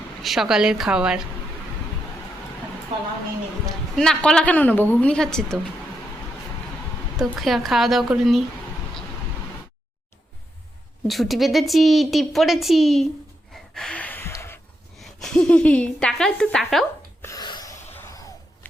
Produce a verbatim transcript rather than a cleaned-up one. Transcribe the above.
সকালের খাবার। না, কলা কেন নেবো, ঘুগনি খাচ্ছি তো। তো খাওয়া দাওয়া করে নি। ঝুটি বেঁধেছি, টিপ পড়েছি। তাকাও একটু, তাকাও।